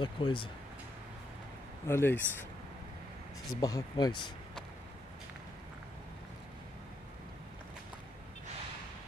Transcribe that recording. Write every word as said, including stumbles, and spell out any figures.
Da coisa. Olha isso. Esses barracões.